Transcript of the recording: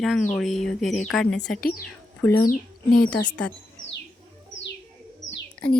रांगोळी वगैरे काढण्यासाठी फुलं नेत असतात. आणि.